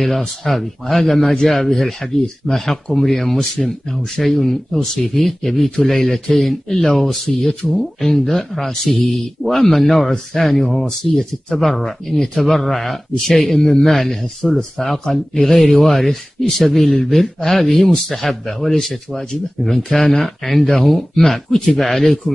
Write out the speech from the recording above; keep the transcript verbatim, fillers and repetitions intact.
إلى أصحابه. وهذا ما جاء به الحديث: ما حق امرئ مسلم له شيء يوصي فيه يبيت ليلتين إلا ووصيته عند رأسه. وأما النوع الثاني وهو وصية التبرع، أن يتبرع بشيء من ماله الثلث فأقل لغير وارث في سبيل البر، فهذه مستحبة وليست واجبة لمن كان عنده مال. كتب عليكم.